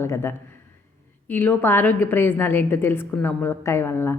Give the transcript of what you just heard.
కదా. ఈలోపు ఆరోగ్య ప్రయోజనాలు ఏంటో తెలుసుకుందాం ములక్కాయ వల్ల.